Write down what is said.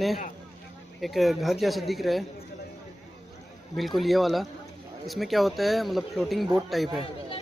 एक घर जैसा दिख रहा है, बिल्कुल ये वाला। इसमें क्या होता है, मतलब floating boat type है।